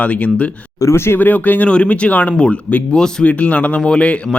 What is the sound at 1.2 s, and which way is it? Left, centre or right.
Speech, left.